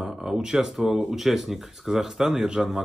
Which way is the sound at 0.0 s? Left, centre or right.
Right.